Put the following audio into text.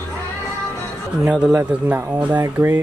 No, the leather's not all that great.